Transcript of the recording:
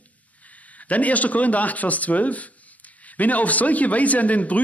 Dann 1. Korinther 8, Vers 12. Wenn ihr auf solche Weise an den Brüdern